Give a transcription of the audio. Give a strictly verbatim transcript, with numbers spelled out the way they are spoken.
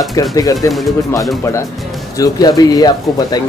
बात करते करते मुझे कुछ मालूम पड़ा, जो कि अभी ये आपको बताएंगे।